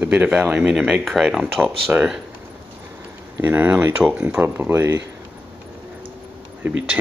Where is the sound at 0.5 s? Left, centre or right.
Centre.